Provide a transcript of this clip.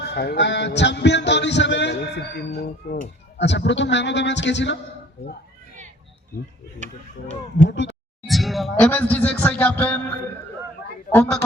Champion দল হিসাবে। আচ্ছা, প্রথম man of the match কে ছিল? ভুটু। MSD XI captain on the.